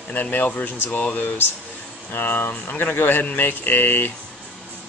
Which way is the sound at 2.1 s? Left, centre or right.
Left.